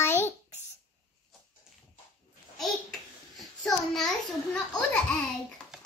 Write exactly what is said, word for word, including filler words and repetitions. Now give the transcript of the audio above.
Eggs. Egg. So now let's open the other egg.